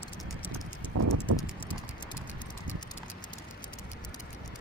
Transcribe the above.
(no speech)